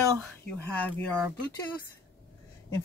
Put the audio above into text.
You have your Bluetooth.